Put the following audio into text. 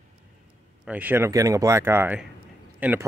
Right, she ended up getting a black eye. In the